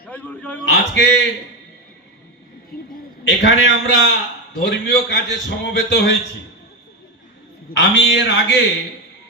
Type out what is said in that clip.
আজকে এখানে আমরা ধর্মীয় কাজে সমবেত হয়েছি। আমি এর আগে